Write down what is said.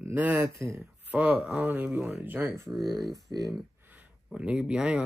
Nothing. Fuck, I don't even be want to drink for real, you feel me? But nigga be, I ain't gonna